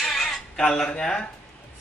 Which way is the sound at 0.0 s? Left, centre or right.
Centre.